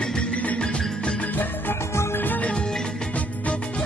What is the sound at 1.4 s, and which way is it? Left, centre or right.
Music, left.